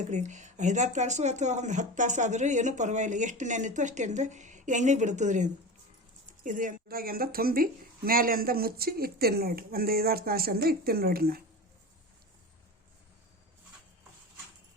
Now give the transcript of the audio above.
ರೀ. 5-6 ತಾಸು ಅಥವಾ ಒಂದು 10 ತಾಸು ಆದರೂ ಏನೂ ಪರವಾಗಿಲ್ಲ. ಎಷ್ಟು ನೆನೀತು ಅಷ್ಟೇ ಎಣ್ಣೆ ಬಿಡ್ತದೆ ರೀ ಅದು. ಇದು ಎಂದಾಗಿಂದ ತುಂಬಿ ಮೇಲಿಂದ ಮುಚ್ಚಿ ಇಕ್ತೀನಿ ನೋಡಿರಿ. ಒಂದು 5-6 ತಾಸು ಅಂದ್ರೆ ಇಕ್ತೀನಿ ನೋಡಿರಿ ನಾ.